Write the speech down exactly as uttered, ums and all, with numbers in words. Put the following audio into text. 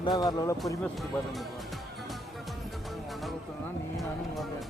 வேறு லெவலில் பொறுமையாக சுற்றி பார்த்து வந்துருக்கோம். நீ நானும்.